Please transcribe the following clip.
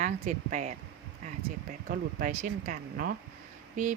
ล่าง 78 78 ก็หลุดไปเช่นกันเนาะ VIP.